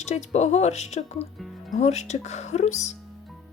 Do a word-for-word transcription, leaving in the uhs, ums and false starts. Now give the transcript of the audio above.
По горщику. Горщик хрусь.